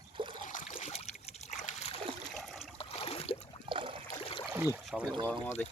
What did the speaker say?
সবাই তো আমাদের।